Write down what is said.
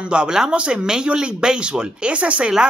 Cuando hablamos en Major League Baseball, ese es el